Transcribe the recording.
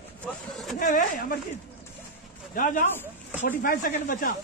अरे अमरजीत जाओ जाओ, 45 सेकंड बचा।